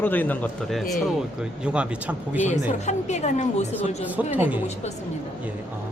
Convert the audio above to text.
떨어져 있는 것들에 예. 서로 그 융합이 참 보기 좋네요. 예, 서로 함께 가는 모습을 좀 소통이. 표현해보고 싶었습니다. 예. 아.